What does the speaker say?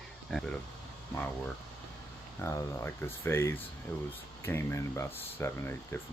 And a bit of my work, like this vase, it was came in about 7, 8 different.